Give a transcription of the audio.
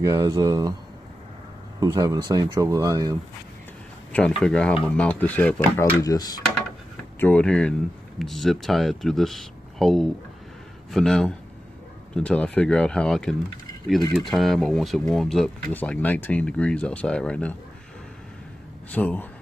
Guys, who's having the same trouble I am, trying to figure out how I'm gonna mount this up. I probably just throw it here and zip tie it through this hole for now until I figure out how I can either get time or once it warms up, because it's like 19 degrees outside right now. So.